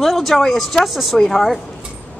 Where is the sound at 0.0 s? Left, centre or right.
Centre.